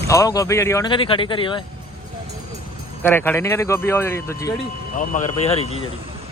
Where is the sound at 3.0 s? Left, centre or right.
Centre.